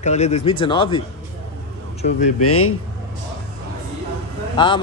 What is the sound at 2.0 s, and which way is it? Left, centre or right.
Speech, left.